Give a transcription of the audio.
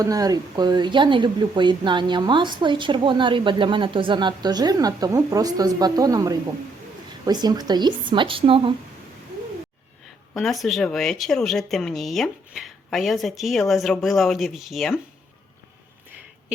Рибкою. Я не люблю поєднання масла і червона риба. Для мене то занадто жирно, тому просто з батоном рибу. Усім, хто їсть, смачного! У нас уже вечір, уже темніє, а я затіяла, зробила олів'є.